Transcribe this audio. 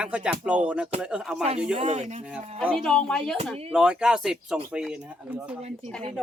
เขาจัดโปรนะก็เลยเอามาเยอะๆเลยนะครับ อันนี้ดองไว้เยอะนะ 190ส่งฟรีนะฮะอันนี้ คุณสุวรรณจิต อันนี้